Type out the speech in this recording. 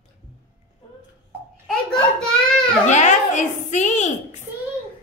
It goes down. Yes, it sinks.